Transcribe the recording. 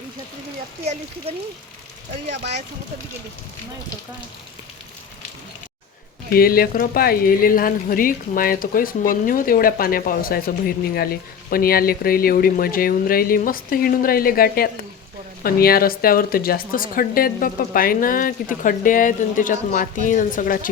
छत्री घेऊन एकटी आली असती का नाही, तरी या बायासोबत तरी गेली. नाही तर काय. हे लेकरं पाय, येले लहान हरीक. माया तर काहीच मन नाही होत एवढ्या पाण्या पावसाचं बाहेर निघाले, पण या लेकराईले एवढी मजा येऊन राहिली, मस्त हिंडून राहिले गाट्यात. आणि या रस्त्यावर तर जास्तच खड्डे आहेत बाप्पा, पाय ना किती खड्डे आहेत आणि त्याच्यात माती आणि सगळा.